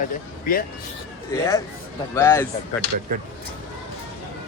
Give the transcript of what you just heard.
Yes. Bus. Cut cut cut.